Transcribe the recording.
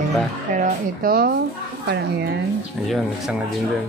Pa. Pero ito, parang yan. Ayun, nagsanga din doon.